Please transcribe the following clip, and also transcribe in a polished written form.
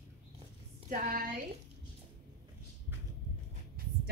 Stay.